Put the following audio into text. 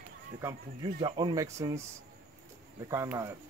They can produce their own medicines. They can